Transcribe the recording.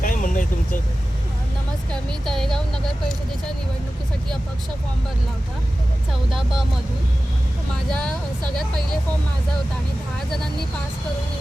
काय म्हणणं आहे तुमचं? नमस्कार, मी तळेगाव नगर परिषदेच्या निवडणुकीसाठी अपक्ष फॉर्म भरला होता 14 ब मधून. माझा सगळ्यात पहिले फॉर्म माझा होता आणि 10 जणांनी पास करून.